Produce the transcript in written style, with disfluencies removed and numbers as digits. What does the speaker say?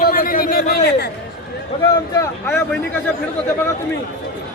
बघा, आमच्या आया बहिणी कशा फिरत होत्या बघा तुम्ही.